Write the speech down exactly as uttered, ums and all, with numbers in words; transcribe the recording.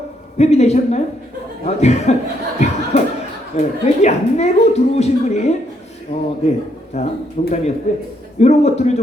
회비 내셨나요? 아, 네. 네, 회비 안 내고 들어오신 분이 어, 네. 자, 농담이었고요. 이런 것들을 좀.